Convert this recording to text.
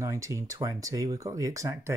1920. We've got the exact date.